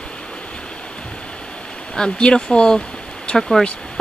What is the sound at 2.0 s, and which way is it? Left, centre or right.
Speech, left.